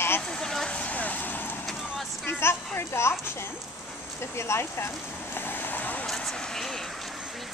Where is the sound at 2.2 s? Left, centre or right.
Left.